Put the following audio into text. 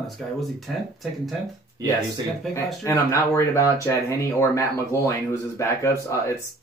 This guy, was he 10th? Taken 10th? Yeah, he was taken 10th pick last year. And I'm not worried about Chad Henne or Matt McGloin, who's his backups. It's